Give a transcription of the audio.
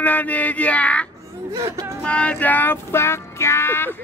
Motherfucker.